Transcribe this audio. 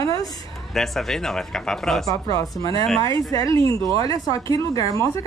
Dessa vez não, vai ficar pra próxima. Vai pra próxima, né? É. Mas é lindo. Olha só que lugar. Mostra.